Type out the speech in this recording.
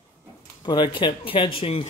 But I kept catching